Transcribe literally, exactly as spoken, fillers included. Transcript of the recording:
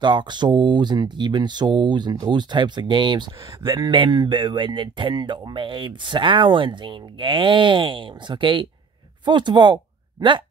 Dark Souls and Demon's Souls and those types of games. Remember when Nintendo made sounds in games, okay? First of all, not